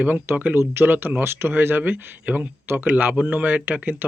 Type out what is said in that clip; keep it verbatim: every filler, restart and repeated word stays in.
এবং ত্বকের উজ্জ্বলতা নষ্ট হয়ে যাবে এবং ত্বকের লাবণ্যময়টা কিন্তু।